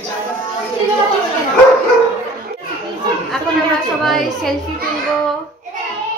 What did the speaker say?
এখন আমরা সবাই সেলফি তুলবো।